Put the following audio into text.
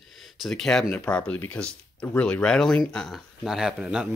to the cabinet properly, because really rattling, not happening, not in